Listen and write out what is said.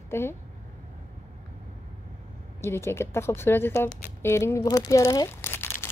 हैं। ये देखिए कितना खूबसूरत इसका इयरिंग भी बहुत प्यारा है।